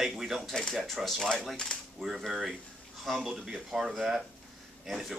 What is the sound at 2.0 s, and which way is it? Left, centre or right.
Speech, centre.